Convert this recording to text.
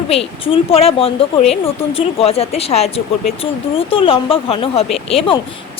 চুল পড়া বন্ধ করে নতুন চুল গজাতে সাহায্য করবে। চুল দ্রুত লম্বা ঘন হবে এবং